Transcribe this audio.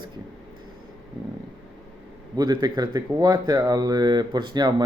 Будете критикувати, але поршня в мене.